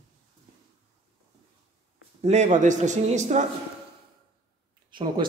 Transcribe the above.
Leva destra e sinistra, sono queste.